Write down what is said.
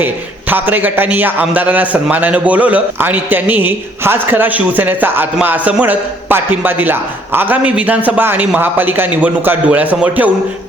ठाकरे गटाने या आमदारांना सन्मानाने बोलवलं आणि त्यांनीही हाच खरा शिवसेनेचा आत्मा असं म्हणत पाठिंबा दिला. आगामी विधानसभा आणि महापालिका निवडणुका डोळ्यासमोर ठेवून.